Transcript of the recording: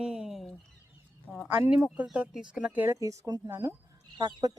అన్ని మొక్కలతో తీసుకున్న కేరే తీసుకుంటున్నాను. కాకపోతే.